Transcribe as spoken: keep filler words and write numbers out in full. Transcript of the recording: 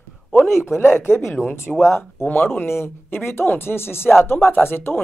Ó ní ìpínlẹ̀ Kebbi lòún ti wá. Umaru ní ibi tóun ti ń ṣiṣẹ́ àtúnbàtàṣe tóun.